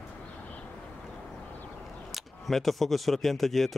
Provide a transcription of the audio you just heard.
Metto fuoco sulla pianta dietro.